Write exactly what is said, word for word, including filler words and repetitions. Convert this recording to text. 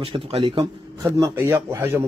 باش كتبقى لكم خدمة نقية وحاجه.